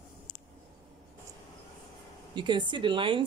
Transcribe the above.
You can see the lines.